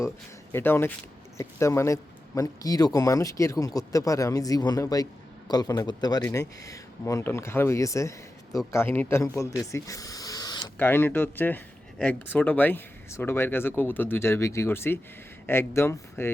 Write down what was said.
এটা অনেক একটা মানে মানে কী রকম মানুষ কি এরকম করতে পারে, আমি জীবনে ভাই কল্পনা করতে পারি নাই। মন টন খারাপ হয়ে গেছে। তো কাহিনীটা আমি বলতেছি। কাহিনীটা হচ্ছে এক ছোটো ভাইয়ের কাছে কবুতর দুই চার বিক্রি করছি একদম।